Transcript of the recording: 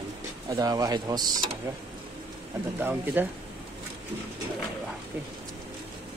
هذا واحد hose، أيوه، هذا down كده، أيوه، okay.